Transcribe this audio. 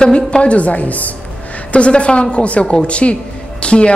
Também pode usar isso. Então você está falando com o seu coach, que é